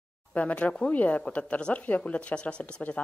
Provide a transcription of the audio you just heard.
በመድረኩ የቁጥጥር ዘርፍ የ2016 በጀት